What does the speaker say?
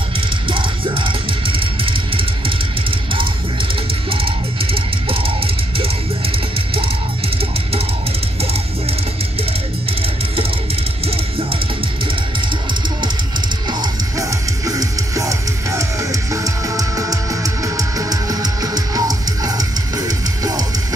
(no speech)